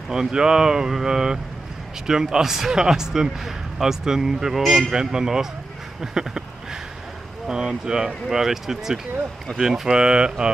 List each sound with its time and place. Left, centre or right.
0.1 s speech: centre
6.1 s a sound: centre
7.4 s speech: centre